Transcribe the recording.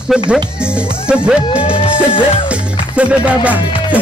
Sauvé, sauvé, sauvé, sauvé Baba.